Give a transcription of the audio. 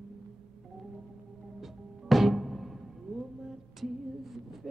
Oh, my tears.